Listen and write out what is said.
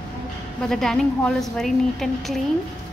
But the dining hall is very neat and clean.